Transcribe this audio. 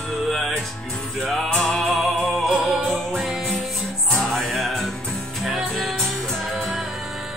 Let you down. Always. I am Kevin Burns.